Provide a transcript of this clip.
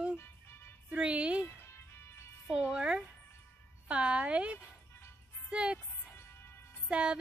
3, 4, 5, 6, 7.